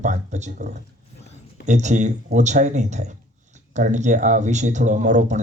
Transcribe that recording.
5-25 કરોડ, એથી ઓછાય નહીં થાય, કારણ કે આ વિષય થોડો અમારો પણ.